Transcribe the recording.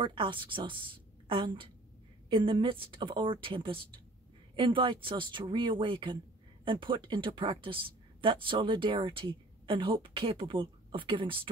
Asks us, and, in the midst of our tempest, invites us to reawaken and put into practice that solidarity and hope capable of giving strength.